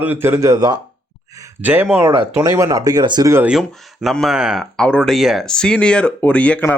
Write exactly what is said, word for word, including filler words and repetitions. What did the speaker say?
தெரிஞ்சது தான். ஜெயமோகனோட துணைவன் அப்படிங்கிற சிறுகதையும் நம்ம அவருடைய சீனியர் ஒரு இயக்குனர்.